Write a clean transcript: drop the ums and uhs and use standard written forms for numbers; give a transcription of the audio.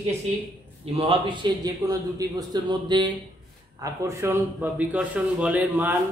শিখেছি যে মহাবিশ্বের যে কোনো দুটি বস্তুর মধ্যে আকর্ষণ বা বিকর্ষণ বলের মান।